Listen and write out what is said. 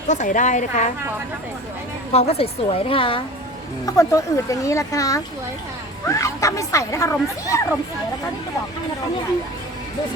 ก็ใส่ได้นะคะ ผอมก็ใส่สวยนะคะ ถ้าคนตัวอืดอย่างนี้ล่ะคะ สวยค่ะ ถ้าไม่ใส่นะอารมณ์เสียอารมณ์เสียนะคะนี่จะบอกให้นะคะเนี่ย ดู